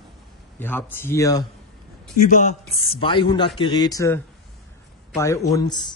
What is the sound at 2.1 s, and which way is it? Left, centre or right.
Speech, left.